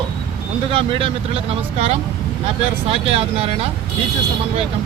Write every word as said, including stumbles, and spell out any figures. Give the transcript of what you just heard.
ముందుగా మీడియా మిత్రులకు నమస్కారం. నా పేరు సాకే ఆదినారాయణ, బీసీ సమన్వయ కమిటీ.